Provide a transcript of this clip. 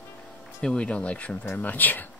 Maybe we don't like shrimp very much.